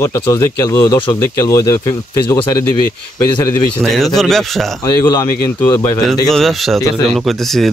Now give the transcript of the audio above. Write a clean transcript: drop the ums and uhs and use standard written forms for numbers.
করতেছস, দেখ খেলবো, দর্শক দেখ খেলবো, ফেসবুকে ছাড়ি দিবি, পেজে ছাড়ি দিবি, না, এটা তোর ব্যবসা। এগুলো আমি কিন্তু ভয় পাই না, ঠিক আছে? তোর ব্যবসা, তোর কেমন কইতেছি।